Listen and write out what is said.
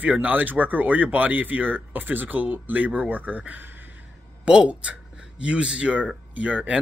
If you're a knowledge worker, or your body if you're a physical labor worker, both use your